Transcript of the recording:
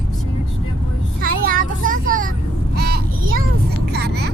Şimdi şuraya koyuyorsun. Kar yağdıktan sonra yiyor musun karı?